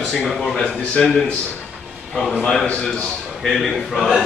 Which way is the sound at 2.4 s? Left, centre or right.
Centre.